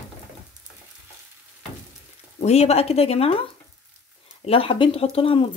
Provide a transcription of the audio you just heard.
وهي بقى كده يا جماعة لو حابين تحطوا لها.